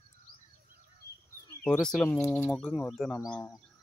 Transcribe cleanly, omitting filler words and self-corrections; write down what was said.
ஒரு சில மொக்குங்க வந்து நம்ம.